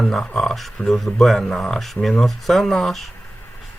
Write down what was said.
На h плюс b на h мінус c на h.